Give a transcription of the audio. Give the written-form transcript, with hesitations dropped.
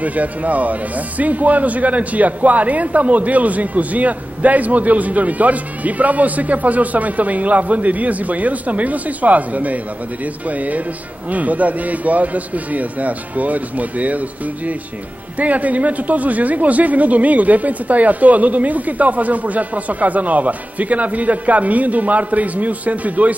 Projeto na hora, né? 5 anos de garantia, 40 modelos em cozinha, 10 modelos em dormitórios. E para você que quer fazer orçamento também em lavanderias e banheiros, também vocês fazem. Também, lavanderias e banheiros, toda a linha igual a das cozinhas, né? As cores, modelos, tudo direitinho. Tem atendimento todos os dias, inclusive no domingo, de repente você está aí à toa, no domingo que tal fazer um projeto para sua casa nova? Fica na Avenida Caminho do Mar 3102,